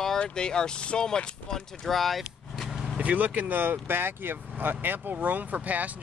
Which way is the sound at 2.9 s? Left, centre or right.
Right.